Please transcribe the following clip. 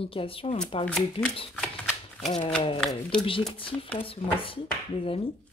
On parle de but, d'objectifs là ce mois-ci, les amis.